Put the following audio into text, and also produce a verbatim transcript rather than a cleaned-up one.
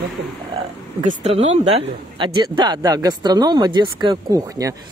Гастроном, да? Да. Оде... Да, да, гастроном, одесская кухня.